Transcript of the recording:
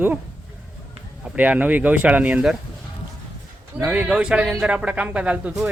આપણે આ નવી ગૌશાળાની અંદર આપણે કામકાજ ચાલતું હતું.